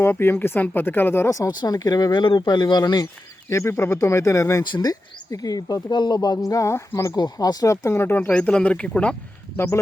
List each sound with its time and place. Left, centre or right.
0.0 s speech: left
1.5 s speech: left
3.5 s speech: left
4.6 s speech: left
6.5 s speech: left
7.2 s speech: left
8.1 s speech: centre